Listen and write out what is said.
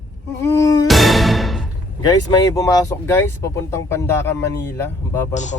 Guys, may bumasok guys, papuntang Pandacan, Manila. Ang baba ng